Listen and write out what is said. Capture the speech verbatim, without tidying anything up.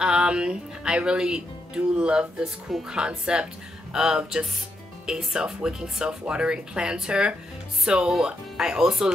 Um, I really do love this cool concept of just a self-wicking, self-watering planter. So I also